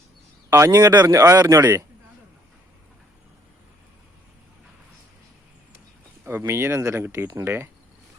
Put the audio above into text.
ആ ഇങ്ങോട്ട് എറിഞ്ഞോളേ. അപ്പോൾ മീൻ എന്തെല്ലാം കിട്ടിയിട്ടുണ്ട്.